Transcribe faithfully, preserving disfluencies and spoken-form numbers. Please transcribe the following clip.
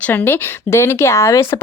దేనికి ఆవేశ.